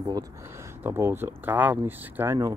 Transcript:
Da baut gar nichts, keine.